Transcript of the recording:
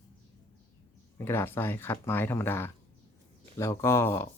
เป็นกระดาษทรายขัดไม้ธรรมดา แล้วก็